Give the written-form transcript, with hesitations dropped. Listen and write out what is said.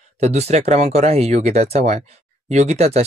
तर दुसऱ्या क्रमांकावर आहे योगिता चव्हाण. योगिताचा.